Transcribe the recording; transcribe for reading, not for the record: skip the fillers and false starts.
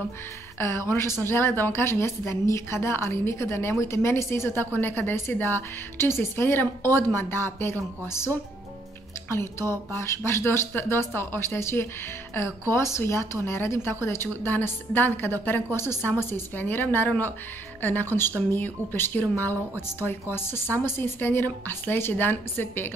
Ono što sam želela da vam kažem jeste da nikada, ali nikada nemojte, meni se isto tako nekad desi da čim se isfeniram odmah da peglam kosu, ali to baš, baš dosta oštećuje kosu, ja to ne radim, tako da ću danas, dan kada operem kosu, samo se isfeniram, naravno nakon što mi u peškiru malo odstoji kosa, samo se isfeniram, a sledeći dan se peglam.